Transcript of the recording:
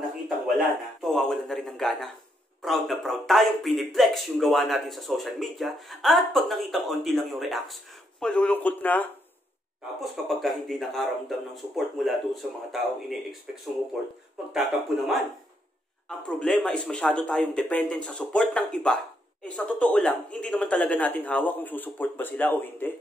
Nakitang wala na, mawawalan na rin ng gana. Proud na proud tayong piniplex yung gawa natin sa social media at pag nakitang onti lang yung reacts, malulungkot na. Tapos kapag ka hindi nakaramdam ng support mula doon sa mga taong ini-expect sumuport, magtatampo naman. Ang problema is masyado tayong dependent sa support ng iba. Eh sa totoo lang, hindi naman talaga natin hawak kung susuport ba sila o hindi.